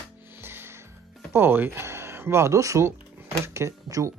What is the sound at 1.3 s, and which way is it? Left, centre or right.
Speech, right.